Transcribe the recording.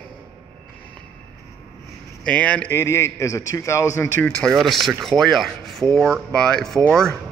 And 88 is a 2002 Toyota Sequoia 4x4.